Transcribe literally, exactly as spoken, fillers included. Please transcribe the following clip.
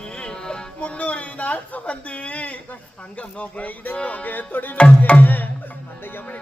முன்னூறு நாள் சுமந்து அங்கம் நோக, இடை நோக, தொடி நோக அந்த யமனை.